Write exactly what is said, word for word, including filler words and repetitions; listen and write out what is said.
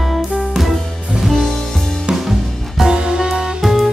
(no speech)